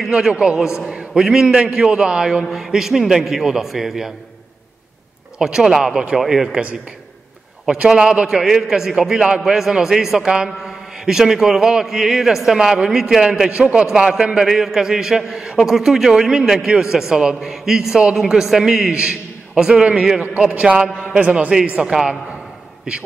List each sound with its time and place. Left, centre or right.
0.1 s a man's voice: centre
2.4 s a man's voice: centre
5.4 s a man's voice: centre
7.6 s a man's voice: centre
18.9 s a man's voice: right
20.2 s a man's voice: right
21.7 s a man's voice: centre